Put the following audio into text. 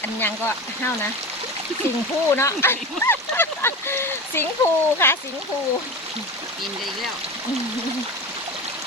อันยังก็เฮ้านะ สิงห์ผู้เนาะ สิงห์ภูค่ะ สิงห์ภู กินกันอีกแล้ว